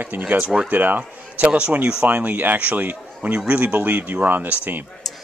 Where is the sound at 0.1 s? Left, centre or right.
Right.